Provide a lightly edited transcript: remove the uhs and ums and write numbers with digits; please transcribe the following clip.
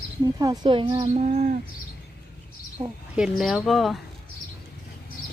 นี่ค่ะสวยงามมาก โอ้เห็นแล้วก็